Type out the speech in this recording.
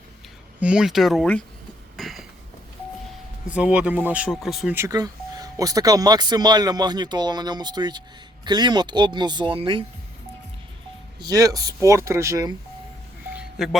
Мультируль. Заводимо нашого красунчика. Ось така максимальна магнітола на ньому стоїть. Клімат однозонний. Є спорт режим. Як